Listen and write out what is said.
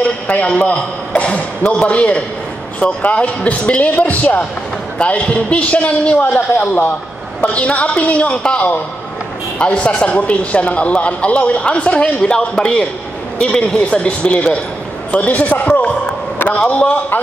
Kay Allah. No barrier. So kahit disbeliever siya, kahit hindi siya naniniwala kay Allah, pag inaapi ninyo ang tao, ay sasagutin siya ng Allah. And Allah will answer him without barrier, even he is a disbeliever. So this is a proof ng Allah.